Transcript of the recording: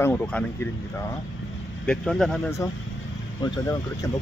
으로 가는 길입니다. 맥주 한잔 하면서 오늘 저녁은 그렇게.